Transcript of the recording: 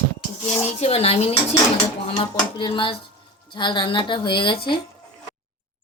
ফুটিয়ে নিয়েছি, এবার নামিয়ে নিচ্ছি। আমার পমফ্রেট মাছ ঝাল রান্নাটা হয়ে গেছে।